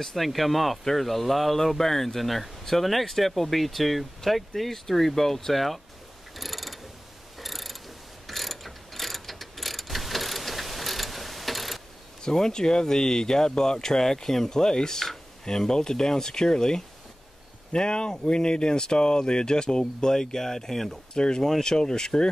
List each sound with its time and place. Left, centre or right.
0.1 s speech: centre
6.3 s mechanisms: centre
8.3 s ratchet: centre
12.2 s speech: left
21.1 s speech: left